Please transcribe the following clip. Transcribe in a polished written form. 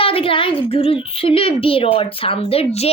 Aşağıdakiler gürültülü bir ortamdır? C.